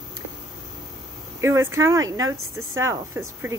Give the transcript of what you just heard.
It was kind of like notes to self. It's pretty